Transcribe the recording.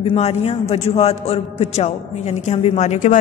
बीमारियां, वजूहात और बचाव, यानी कि हम बीमारियों के बारे।